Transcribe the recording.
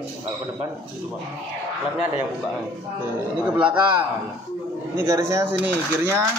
Kalau ke depan itu Pak. Klepnya ada yang buka. Oke, ini ke belakang. Ini garisnya sini, gearnya.